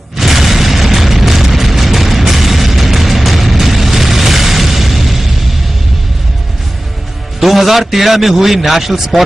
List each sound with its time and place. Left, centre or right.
0.2 s boom: centre
7.3 s a man's voice: centre